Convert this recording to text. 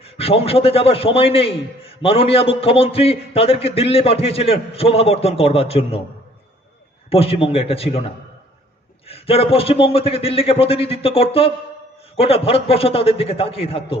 সংসদে যাবার সময় নেই, মাননীয় মুখ্যমন্ত্রী তাদেরকে দিল্লি পাঠিয়েছিলেন শোভাবর্ধন করবার জন্য। পশ্চিমবঙ্গে এটা ছিল না। যারা পশ্চিমবঙ্গ থেকে দিল্লিকে প্রতিনিধিত্ব করত, গোটা ভারতবর্ষ তাদের দিকে তাকিয়ে থাকতো।